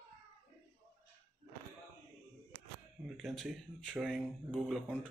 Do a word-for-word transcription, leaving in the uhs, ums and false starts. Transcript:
You can see it's showing Google account.